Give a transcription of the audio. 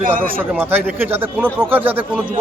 আদর্শকে মাথায় রেখে যাতে কোনো প্রকার যাতে কোনো যুব।